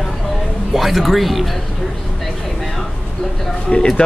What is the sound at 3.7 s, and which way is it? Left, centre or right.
Speech, left.